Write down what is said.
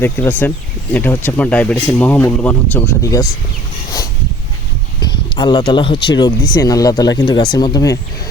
দেখতে পাচ্ছেন, এটা হচ্ছে আপনার ডায়াবেটিসের মহামূল্যবান হচ্ছে ঔষধি গাছ। আল্লাহ তাআলা হচ্ছে রোগ দিচ্ছেন, আল্লাহ তাআলা কিন্তু গাছের মাধ্যমে।